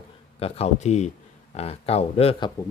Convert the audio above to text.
ก็เข้าที่ 9เด้อครับผม